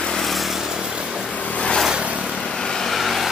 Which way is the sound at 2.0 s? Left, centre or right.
Right.